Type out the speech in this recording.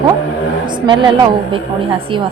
ಸ್ಮೆಲ್ಲೆಲ್ಲ ಹೋಗ್ಬೇಕು ನೋಡಿ, ಹಸಿ.